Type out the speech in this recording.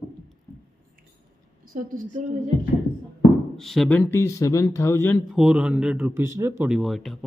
77,400। 77,400 ରୁପିସ୍ରେ ପଡ଼ିବ ଏଇଟା।